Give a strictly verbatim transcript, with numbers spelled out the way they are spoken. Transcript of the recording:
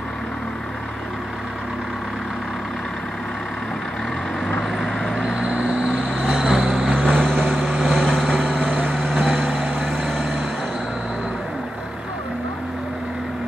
(no speech)